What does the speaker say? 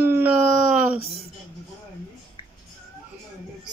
Nos.